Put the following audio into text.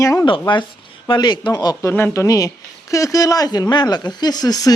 หยังดอกว่าเลขต้องออกตัวนั้นตัวนี้ คือลอยขึ้นมาแล้วก็คือซื่